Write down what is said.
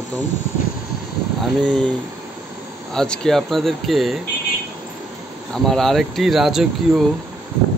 আমি আজকে আপনাদেরকে আমার আরেকটি রাজকীয়।